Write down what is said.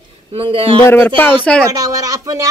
मग बरोबर, त्याच्या पावसाळ्यात. खोडावर आपण.